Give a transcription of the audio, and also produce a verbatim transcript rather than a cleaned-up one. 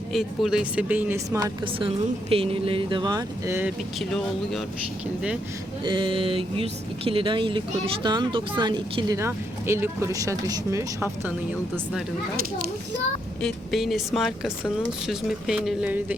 Evet, burada ise Beynes markasının peynirleri de var. Ee, bir kilo oluyor bu şekilde. Ee, yüz iki lira elli kuruştan doksan iki lira elli kuruşa düşmüş haftanın yıldızlarında. Evet, Beynes markasının süzme peynirleri de.